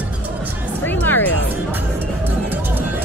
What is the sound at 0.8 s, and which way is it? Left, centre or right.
Music, centre.